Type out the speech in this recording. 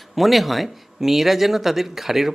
মনে হয় মেয়েরা যেন তাদের ঘাড়ের।